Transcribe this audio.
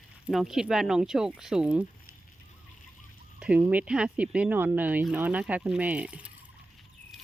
น้องคิดว่าน้องโชคสูง ถึง1.50 เมตรแน่นอนเลยเนาะนะคะ คุณแม่